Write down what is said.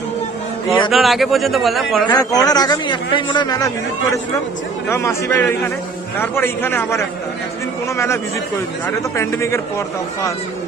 করোনার আগে পর্যন্ত বললাম। হ্যাঁ, করোনার আগে আমি একটাই মনে হয় মেলা ভিজিট করেছিলাম, তাও মাসি বাড়ির ওইখানে। তারপর এইখানে আবার একটা। এতদিন কোনো মেলা ভিজিট করিনি, আর এটা তো প্যান্ডেমিকের পর তাও ফার্স্ট।